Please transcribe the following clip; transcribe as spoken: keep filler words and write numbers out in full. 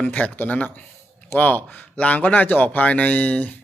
แท็กตัวนั้นนะ ก็รางก็น่าจะออกภายใน